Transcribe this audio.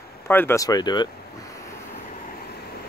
Probably the best way to do it.